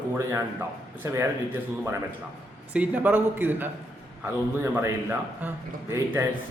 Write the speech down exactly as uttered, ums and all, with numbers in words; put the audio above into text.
കൂടെ ഞാൻ ഉണ്ടാവും. പക്ഷെ വേറെ ഡീറ്റെയിൽസ് ഒന്നും പറയാൻ പറ്റില്ല. Seat number book ചെയ്തിട്ടുണ്ടോ? അതൊന്നും ഞാൻ പറയില്ല. ആ. Wait and.